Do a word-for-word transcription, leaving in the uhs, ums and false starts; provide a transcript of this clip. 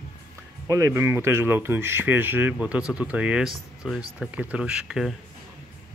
Olej bym mu też wlał tu świeży, bo to, co tutaj jest, to jest takie troszkę.